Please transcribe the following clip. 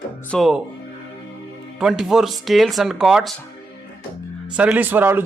So 24 scales and chords, సరళి స్వరాలు.